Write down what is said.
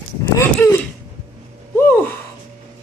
Woo.